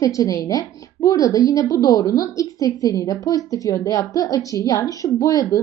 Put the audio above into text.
Seçeneğine. Burada da yine bu doğrunun x ekseniyle pozitif yönde yaptığı açıyı, yani şu boyadığım